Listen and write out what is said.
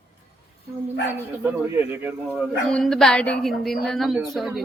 ಮುಂದ್ ಬ್ಯಾಡಿ, ಹಿಂದಿಂದ ಮುಗ್ಸೋದು.